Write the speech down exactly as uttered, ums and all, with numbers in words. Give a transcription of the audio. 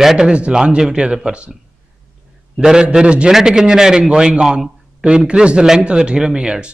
Greater is the longevity of the person. There is, there is genetic engineering going on to increase the length of the telomeres.